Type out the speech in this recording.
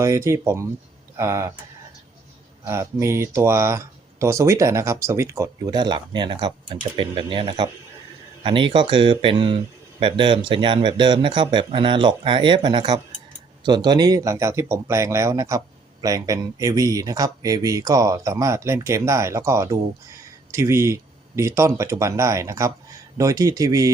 ยที่ผม มีตัวสวิตช์นะครับสวิตช์กดอยู่ด้านหลังเนี่ยนะครับ มันจะเป็นแบบนี้นะครับ อันนี้ก็คือเป็นแบบเดิมสัญญาณแบบเดิมนะครับ แบบอนาล็อก RF นะครับ ส่วนตัวนี้หลังจากที่ผมแปลงแล้วนะครับ แปลงเป็น AV นะครับ AV ก็สามารถเล่นเกมได้ แล้วก็ดู ทีวีดิจิตอลปัจจุบันได้นะครับ โดยที่ทีวี